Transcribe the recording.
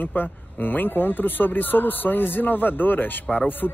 Um encontro sobre soluções inovadoras para o futuro.